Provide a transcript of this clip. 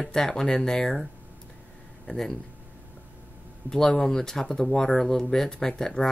Dip that one in there and then blow on the top of the water a little bit to make that dry.